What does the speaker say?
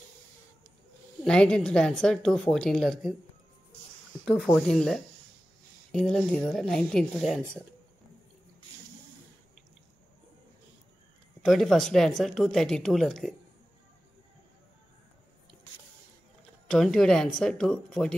19th answer 214இல் இருக்குது. 214இல் இதுலேருந்து இது வரை 19th answer. 21st answer 232ல் இருக்குது. 20யோட ஆன்சர் 240.